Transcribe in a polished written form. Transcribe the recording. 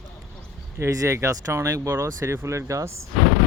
এই যে গাছটা অনেক বড়, চেরি ফুলের গাছ।